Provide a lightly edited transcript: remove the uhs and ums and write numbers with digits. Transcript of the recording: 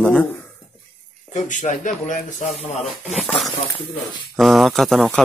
Ko'p ishlaydi-da, bular endi sal nimaroq. Ha, haqiqatan ham.